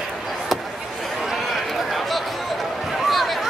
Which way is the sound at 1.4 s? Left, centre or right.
Centre.